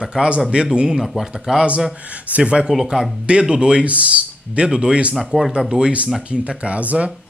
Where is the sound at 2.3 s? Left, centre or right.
Right.